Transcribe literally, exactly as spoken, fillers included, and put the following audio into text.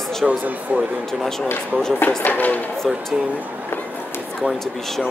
Chosen for the International Exposure Festival thirteen. It's going to be shown.